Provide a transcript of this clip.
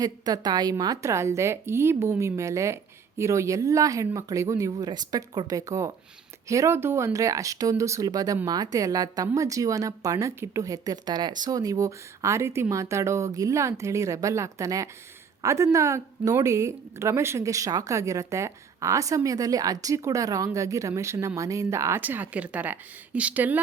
ಹೆತ್ತ ತಾಯಿ ಮಾತ್ರ ಅಲ್ಲದೆ ಈ ಭೂಮಿ ಮೇಲೆ ಇರೋ ಎಲ್ಲ ಹೆಣ್ಮಕ್ಳಿಗೂ ನೀವು ರೆಸ್ಪೆಕ್ಟ್ ಕೊಡಬೇಕು. ಹೆರೋದು ಅಂದರೆ ಅಷ್ಟೊಂದು ಸುಲಭದ ಮಾತೇ ಅಲ್ಲ, ತಮ್ಮ ಜೀವನ ಪಣಕ್ಕಿಟ್ಟು ಹೆತ್ತಿರ್ತಾರೆ. ಸೊ ನೀವು ಆ ರೀತಿ ಮಾತಾಡೋಗಿಲ್ಲ ಅಂಥೇಳಿ ರೆಬಲ್ ಆಗ್ತಾನೆ. ಅದನ್ನು ನೋಡಿ ರಮೇಶನ್ಗೆ ಶಾಕ್ ಆಗಿರುತ್ತೆ. ಆ ಸಮಯದಲ್ಲಿ ಅಜ್ಜಿ ಕೂಡ ರಾಂಗ್ ಆಗಿ ರಮೇಶನ್ನ ಮನೆಯಿಂದ ಆಚೆ ಹಾಕಿರ್ತಾರೆ. ಇಷ್ಟೆಲ್ಲ.